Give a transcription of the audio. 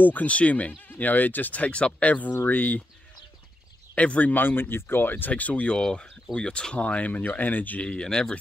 All consuming. You know, it just takes up every moment you've got. It takes all your time and your energy and everything.